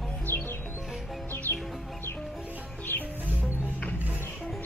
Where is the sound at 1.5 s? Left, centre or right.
Right.